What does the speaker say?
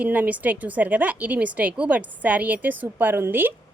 చిన్న మిస్టేక్ చూసారు కదా, ఇది మిస్టేక్. బట్ శారీ అయితే సూపర్ ఉంది.